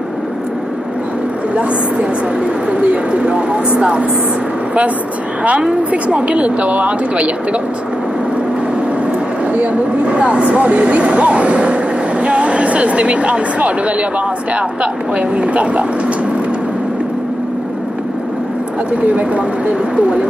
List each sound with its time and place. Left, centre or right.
1.5 s speech: right
6.2 s speech: right
9.5 s speech: right
18.9 s speech: right